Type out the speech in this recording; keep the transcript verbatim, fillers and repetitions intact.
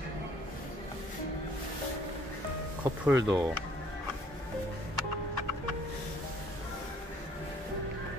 커플도.